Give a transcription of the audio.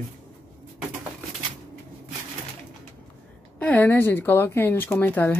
É, né, gente? Coloquem aí nos comentários.